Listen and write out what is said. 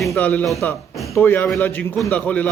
जिंकता आलेला होता, तो यावेळेला जिंकून दाखवलेला.